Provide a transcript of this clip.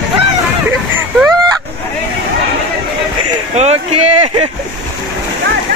Okay.